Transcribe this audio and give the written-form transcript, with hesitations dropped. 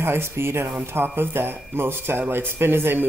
High speed, and on top of that, most satellites spin as they move.